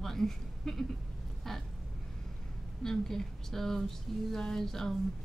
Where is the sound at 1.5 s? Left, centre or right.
Centre.